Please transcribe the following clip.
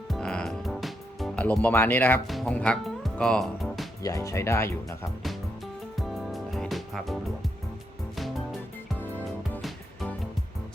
อารมณ์ประมาณนี้นะครับ ห้องพักก็ใหญ่ใช้ได้อยู่นะครับ ให้ดูภาพรวมๆ